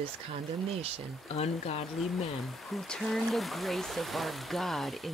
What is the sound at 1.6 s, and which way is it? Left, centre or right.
Speech, left.